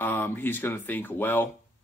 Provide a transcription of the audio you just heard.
He's going to think, well,